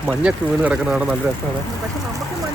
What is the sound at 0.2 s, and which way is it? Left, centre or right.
Speech, centre.